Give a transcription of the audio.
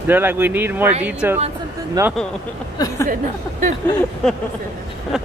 They're like, we need more details. Brian, you want something? No. He said no. He said no.